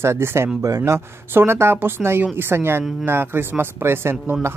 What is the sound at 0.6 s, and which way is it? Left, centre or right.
Speech, right.